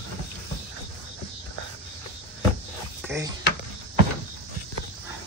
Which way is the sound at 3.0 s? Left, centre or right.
Centre.